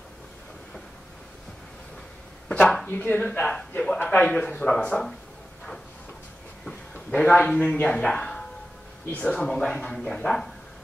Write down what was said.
자, 이렇게 되면 이제 뭐 아까 얘기로 다시 돌아가서 내가 있는 게 아니라, 있어서 뭔가 행하는 게 아니라.